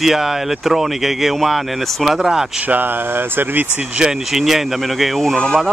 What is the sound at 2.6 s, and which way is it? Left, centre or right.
Speech, right.